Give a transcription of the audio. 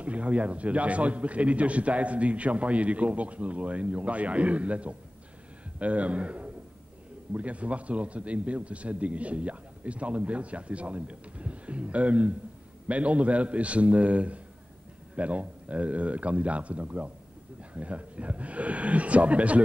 Zou jij dat willen zeggen? Ja, zal ik beginnen? In die tussentijd, die champagne die komt. Ik box me er doorheen, jongens. Nou, ja. Let op. Moet ik even wachten tot het in beeld is, het dingetje? Ja. Is het al in beeld? Ja, het is al in beeld. Mijn onderwerp is een panel, kandidaten, dank u wel. Ja. Het zou best leuk.